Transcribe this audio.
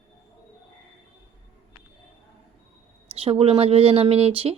সবগুলো মাছ ভেজে নামিয়ে নিয়েছি।